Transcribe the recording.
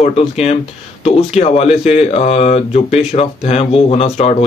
Hotels के हैं, तो उसके हवाले से जो पेशरफ्त हैं वो होना स्टार्ट हो।